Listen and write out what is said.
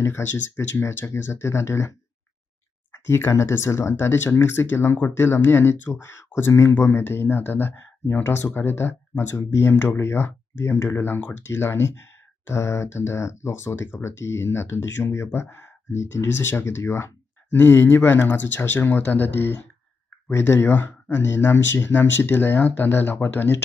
འདྲ་ཁ་ཤས་ཤིག་བེད་སྤྱོད་མེད་པ་ཆགས་ཀྱི་ཡོད་ས། དེ་དང་འབྲེལ་དེའི་དཀའ་གནད་དེ་སེལ་འདུག་ཨ་ནི་ད་ལྟའི་ཆར་དམིགས་བསལ་གྱི་རླངས་འཁོར་དེ་ལབ་ནས་ཨ་ནི་གཙོ་ཁོ་ཚོའི་མིང་འབོད་མེད་དེ་ཡིན་ན་ད་ལྟ་ཡོངས་གྲགས་སུ་ག་རེ་ད་ང་ཚོ་BMW ཡོད། BMW རླངས་འཁོར་དེ་ལ་ཨ་ནི་ད་ལྟ་གློག་གསོག་དེ་སྐབས་ལ་དེའི་གནད་དོན་དེ་བྱུང་གི་ཡོད་པ་ཨ་ནི་དེ་འདྲ་ཟེར་བཤད་ཀྱི་འདུག་ཡོད། ཨ་ནི་གཉིས་པ་ཡིན་ན་ང་ཚོ་འཆར་ཤེལ་ངོས་ད་ལྟ་དེ་ཝེ་དར་ཡོད། ཨ་ནི་གནམ་གཤིས་དེ་ལ་ཡང་ད་ལྟ་ལྷག་པར་དུ་ཨ་ནི།